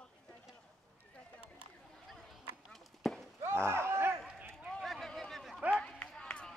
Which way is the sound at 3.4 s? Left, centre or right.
Right.